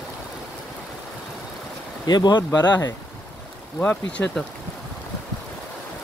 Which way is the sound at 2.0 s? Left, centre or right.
Left.